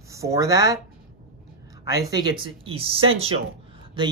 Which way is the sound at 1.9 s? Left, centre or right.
Centre.